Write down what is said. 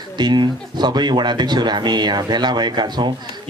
3 सबै वडाध्यक्षहरू हामी यहाँ भेला भएका छौँ।